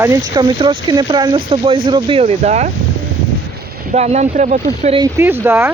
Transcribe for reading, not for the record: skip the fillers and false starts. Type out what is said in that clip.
Анечка, ми трошки неправильно з тобою зробили, да? Да, нам треба тут перейти ж, да?